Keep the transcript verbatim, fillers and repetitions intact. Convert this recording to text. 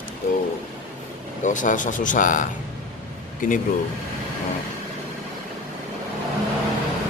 Tuh, gak usah susah-susah. Gini bro. Nah.